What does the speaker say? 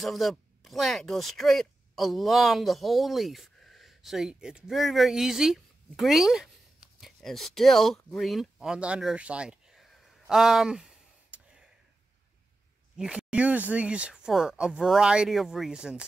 Of the plant goes straight along the whole leaf. So it's very, very easy. Green and still green on the underside. You can use these for a variety of reasons.